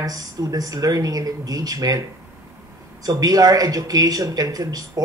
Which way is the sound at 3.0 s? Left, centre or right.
Right.